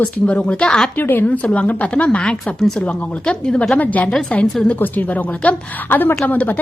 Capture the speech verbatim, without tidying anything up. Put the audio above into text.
Question வரும் உங்களுக்கு. Aptitude என்னன்னு சொல்லுவாங்கன்னு பார்த்தோம்னா மேக்ஸ் அப்படின்னு சொல்லுவாங்க உங்களுக்கு. இது மட்டும் இல்லாமல் ஜென்ரல் சயின்ஸ்ல இருந்து கொஸ்டின் வரும் உங்களுக்கு. அது மட்டும் இல்லாமல் வந்து பார்த்தா.